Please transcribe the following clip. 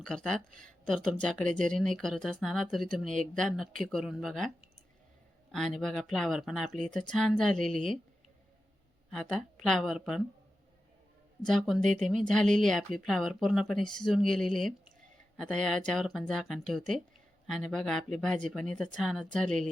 करतात. तर तुमच्याकडे जरी नाही करत असणार ना तरी तुम्ही एकदा नक्की करून बघा. आणि बघा फ्लावर पण आपली इथं छान झालेली आहे. आता फ्लावर पण झाकून देते मी. झालेली आहे आपली फ्लावर पूर्णपणे शिजून गेलेली आहे. आता याच्यावर पण झाकण ठेवते. आणि बघा आपली भाजी पण इथं छानच झालेली.